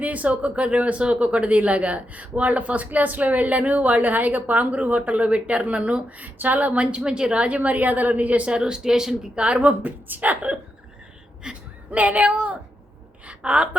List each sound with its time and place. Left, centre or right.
0.0 s speech: right
6.9 s speech: right
8.4 s speech: right
9.3 s speech: right
9.6 s speech: right
11.4 s speech: centre
11.9 s speech: right
13.2 s a sound: right